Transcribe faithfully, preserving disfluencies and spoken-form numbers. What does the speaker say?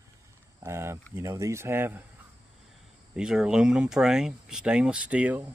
Uh, you know, these have, these are aluminum frame, stainless steel.